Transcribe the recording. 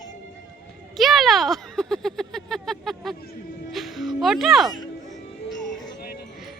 কি হলো? ওঠো।